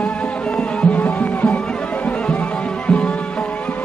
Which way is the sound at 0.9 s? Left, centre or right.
Left.